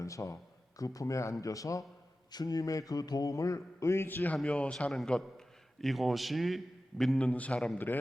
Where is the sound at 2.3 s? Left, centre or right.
Left.